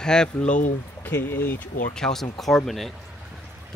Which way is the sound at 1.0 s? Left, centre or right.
Left.